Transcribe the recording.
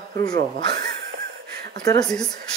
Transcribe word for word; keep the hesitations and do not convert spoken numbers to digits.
różowa. A teraz jest